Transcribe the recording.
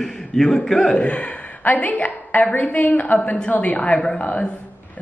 You look good. I think everything up until the eyebrows.